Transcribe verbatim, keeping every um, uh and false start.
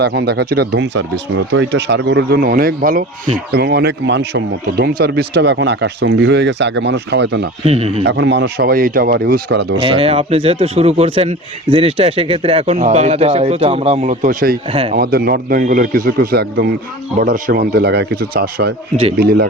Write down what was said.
এখন দেখাচ্ছি এটা ধুম সার্ভিস। মূলত এটা ষাঁড় গরুর জন্য অনেক ভালো এবং অনেক মানসম্মত। ধুম সার্ভিসটাও এখন আকাশচুম্বী হয়ে গেছে, আগে মানুষ খাওয়াইতো না, এখন মানুষ সবাই এইটা আবার ইউজ করা ধরছে। হ্যাঁ, আপনি যেহেতু শুরু করছেন জিনিসটা, সেক্ষেত্রে এখন বাংলাদেশে হ্যাঁ, এটা- এটা প্রচুর। আমরা মূলত সেই হ্যাঁ। আমাদের নর্থ বেঙ্গলের কিছু কিছু একদম বর্ডার সীমান্ত এলাকায় কিছু চাষ হয়, জি। বিল এলাকা।